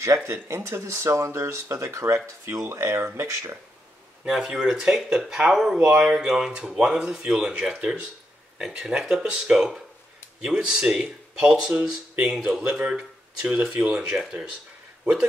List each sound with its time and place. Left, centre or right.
0.0 s speech: right
4.2 s speech: centre